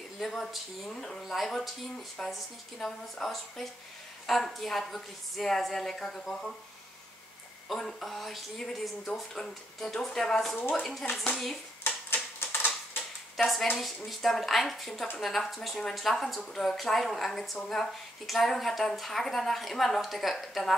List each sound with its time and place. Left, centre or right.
0.2 s a woman's voice: centre
7.6 s a woman's voice: centre
11.8 s typewriter: left
13.4 s a woman's voice: centre